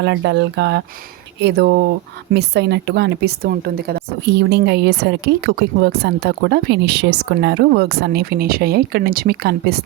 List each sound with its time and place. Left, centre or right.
0.0 s a woman's voice: right